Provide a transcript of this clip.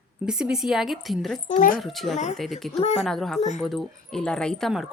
ಬಿಸಿ ಬಿಸಿಯಾಗಿ ತಿಂದರೆ ತುಂಬ ರುಚಿಯಾಗಿರುತ್ತೆ. ಇದಕ್ಕೆ ತುಪ್ಪನಾದರೂ ಹಾಕೊಬೋದು, ಇಲ್ಲ ರೈತ ಮಾಡ್ಕೊ.